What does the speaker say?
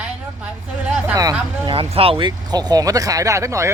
รถใหม่ไปซื้อแล้วสั่งทำเลย งานเข้าอีกของก็จะขายได้สักหน่อย